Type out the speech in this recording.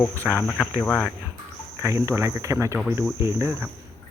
63นะครับ แต่ว่า ใครเห็นตัวอะไรก็แคปหน้าจอไปดูเองเด้อครับ